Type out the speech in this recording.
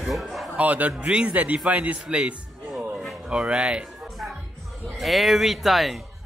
Oh, the drinks that define this place. Alright. Every time.